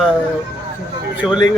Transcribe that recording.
शिवलिंग.